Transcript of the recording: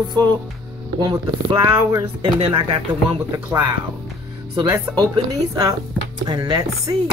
Beautiful one with the flowers, and then I got the one with the cloud. So let's open these up and let's see.